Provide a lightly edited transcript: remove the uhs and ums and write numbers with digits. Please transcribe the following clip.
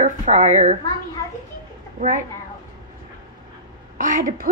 Air fryer. Mommy, how did you get the Right. flame out? I had to put